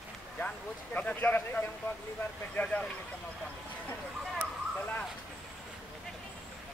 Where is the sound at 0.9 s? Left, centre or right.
Left.